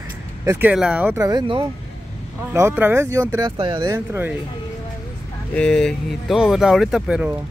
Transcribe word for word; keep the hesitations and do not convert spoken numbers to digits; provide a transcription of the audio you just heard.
Es que la otra vez no. La otra vez yo entré hasta allá adentro y, eh, y todo, ¿verdad? Ahorita, pero...